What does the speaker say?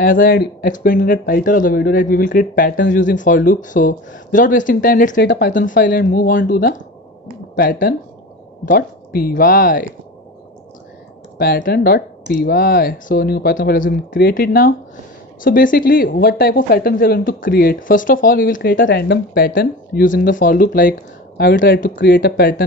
As I explained in the title of the video, that we will create patterns using for loop. So without wasting time, let's create a Python file and move on to the pattern.py. Pattern.py. So new Python file has been created now. So basically, what type of patterns we are going to create? First of all, we will create a random pattern using the for loop. Like I will try to create a pattern.